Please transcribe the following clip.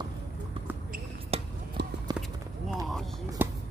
와, 씨.